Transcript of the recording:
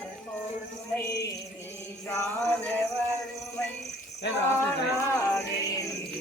கொடுமை நீங்காத வறுமை காணாதே.